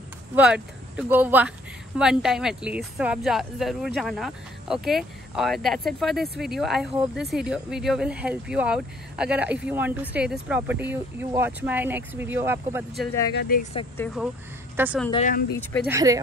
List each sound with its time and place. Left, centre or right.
0.4 s speech: centre
13.3 s speech: left
13.7 s speech: centre
15.0 s speech: left
15.9 s speech: centre